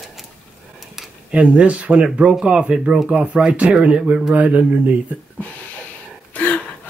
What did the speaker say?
And this, when it broke off, it broke off right there and it went right underneath it.